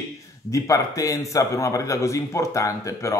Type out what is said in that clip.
di partenza per una partita così importante, però.